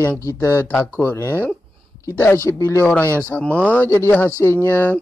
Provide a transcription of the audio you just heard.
Yang kita takut ya. Kita asyik pilih orang yang sama, jadi hasilnya.